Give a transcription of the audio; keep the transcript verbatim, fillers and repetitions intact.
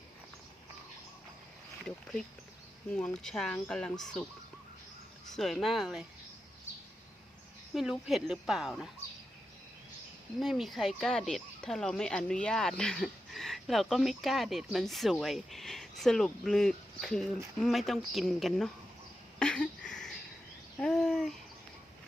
ดูพริก งวงช้างกำลังสุก สวยมากเลย ไม่รู้เผ็ดหรือเปล่านะ ไม่มีใครกล้าเด็ด ถ้าเราไม่อนุญาต เราก็ไม่กล้าเด็ดมันสวย สรุปลือคือไม่ต้องกินกันเนาะ เอ้ย